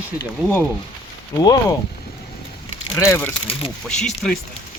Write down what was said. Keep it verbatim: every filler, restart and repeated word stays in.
Йдемо. Ловол. Ловол реверсний був по шість тисяч триста.